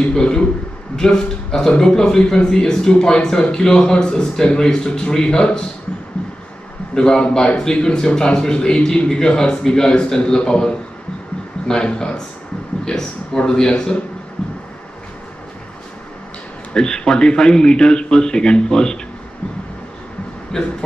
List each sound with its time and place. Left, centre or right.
0.1 s a man's voice: centre
6.2 s music: centre
7.0 s a man's voice: centre
16.7 s a man's voice: centre
20.5 s a man's voice: centre